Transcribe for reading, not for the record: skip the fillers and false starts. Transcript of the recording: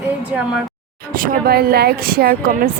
এই যে আমার সবাই like, share, comments.